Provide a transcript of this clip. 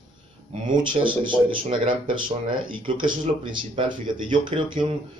Muchas, es una gran persona y creo que eso es lo principal, fíjate, yo creo que un